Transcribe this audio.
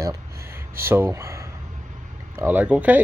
So I was like, okay.